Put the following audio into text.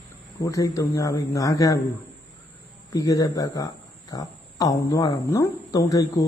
9ထိတ်3ညပြီ5ခတ်ဘူးပြီးခဲ့တဲ့ဘက်ကဒါအောင်သွားတော့မနော်3ထိတ်9။